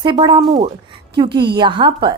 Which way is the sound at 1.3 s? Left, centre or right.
Right.